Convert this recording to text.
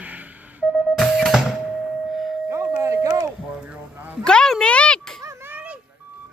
Go, Maddie, go! Go, Nick! Go, Maddie!